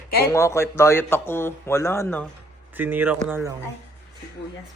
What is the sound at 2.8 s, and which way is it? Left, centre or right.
Speech, centre.